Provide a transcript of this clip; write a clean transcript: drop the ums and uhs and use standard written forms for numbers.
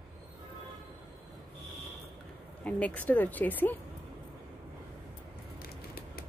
And next వచ్చేసి.